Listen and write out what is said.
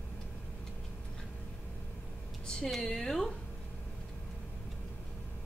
2.